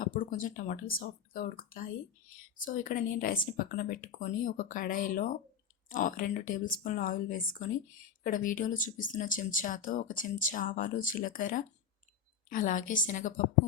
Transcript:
అప్పుడు కొంచెం టమాటాలు సాఫ్ట్గా ఉడుకుతాయి. సో ఇక్కడ నేను రైస్ని పక్కన పెట్టుకొని ఒక కడాయిలో 2 టేబుల్ స్పూన్ల ఆయిల్ వేసుకొని ఇక్కడ వీడియోలో చూపిస్తున్న చెంచాతో ఒక చెంచా ఆవాలు, జీలకర్ర, అలాగే శనగపప్పు.